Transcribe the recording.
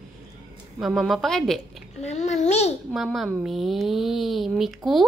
Mama apa adek? Mama Mi. Mama Mi. Miku.